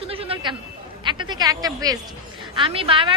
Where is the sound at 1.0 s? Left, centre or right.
Centre.